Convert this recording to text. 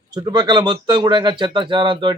చుట్టుపక్కల మొత్తం కూడా చెత్త చెదారంతో.